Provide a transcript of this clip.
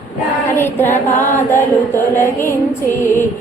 దారిద్ర బాధలు తొలగించి.